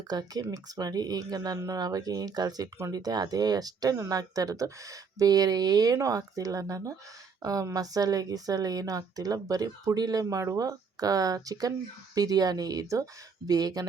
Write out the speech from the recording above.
ಹಾಕಿ mix ಮಾಡಿ. ಈಗ ನಾನು ಆವಾಗ ಏನು ಕಲಸಿಟ್ಕೊಂಡಿದ್ದೆ ಅದೇ ಅಷ್ಟೇ ನಾನು ಹಾಕ್ತಾಯಿರೋದು, ಬೇರೆ ಏನೂ ಹಾಕ್ತಿಲ್ಲ ನಾನು. ಮಸಾಲೆ ಗಿಸಾಲೆ ಏನೂ ಹಾಕ್ತಿಲ್ಲ, ಬರೀ ಪುಡಿಲೇ ಮಾಡುವ ಚಿಕನ್ ಬಿರಿಯಾನಿ ಇದು. ಬೇಗನೆ.